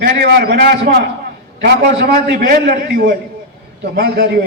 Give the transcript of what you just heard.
પહેલી વાર બનાસમાં ઠાકોર સમાજની બહેન લડતી હોય તો માલધારીઓ.